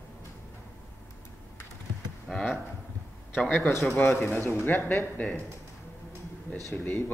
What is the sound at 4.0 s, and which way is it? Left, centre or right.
Speech, left.